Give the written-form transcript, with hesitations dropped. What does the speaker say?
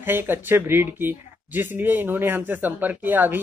है एक अच्छे ब्रीड की, जिसलिए इन्होंने हमसे संपर्क किया। अभी।